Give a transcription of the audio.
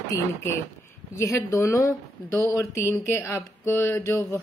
3 के। यह दोनों 2 और 3 के आपको जो।